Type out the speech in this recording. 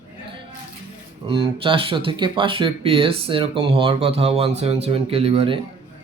400 থেকে 500 FPS এরকম হওয়ার কথা 177 ক্যালিবারে।